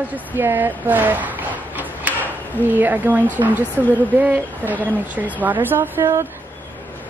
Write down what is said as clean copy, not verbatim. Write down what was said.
Just yet, but we are going to in just a little bit, but I gotta make sure his water's all filled.